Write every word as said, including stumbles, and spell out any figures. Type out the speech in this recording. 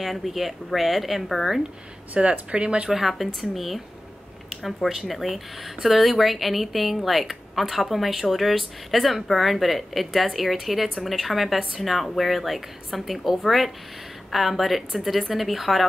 We get red and burned. So that's pretty much what happened to me, unfortunately. So literally wearing anything like on top of my shoulders doesn't burn, but it, it does irritate it. So I'm gonna try my best to not wear like something over it. Um, but it, since it is gonna be hot out.